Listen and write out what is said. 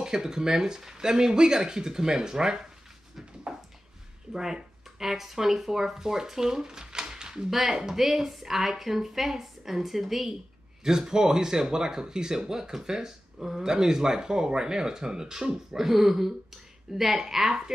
Kept the commandments. That means we got to keep the commandments, right? Right. Acts 24:14. But this I confess unto thee. Just Paul, he said what? He said what? Confess? Mm-hmm. That means like Paul right now is telling the truth, right? Mm-hmm. That after